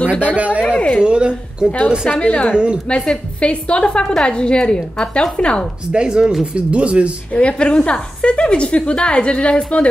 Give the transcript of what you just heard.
Mas da galera toda, com toda a certeza do mundo. Mas você fez toda a faculdade de engenharia, até o final. Fiz 10 anos, eu fiz duas vezes. Eu ia perguntar, você teve dificuldade? Ele já respondeu.